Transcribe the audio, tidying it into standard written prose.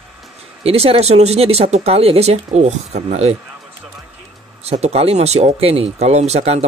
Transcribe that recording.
Ini saya resolusinya di satu kali ya guys ya. Karena satu kali masih oke nih. Kalau misalkan